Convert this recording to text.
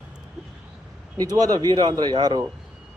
ನಿಜವಾದ ವೀರ ಅಂದರೆ ಯಾರು?